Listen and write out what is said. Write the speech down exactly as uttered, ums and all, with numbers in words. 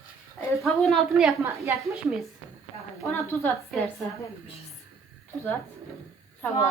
E, tavuğun altını yakma, yakmış mıyız? Ona tuz at istersen. Tuz at. Tavuğa.